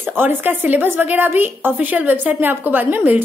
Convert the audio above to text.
और इसका सिलेबस वगैरह भी ऑफिशियल वेबसाइट में आपको बाद में मिल।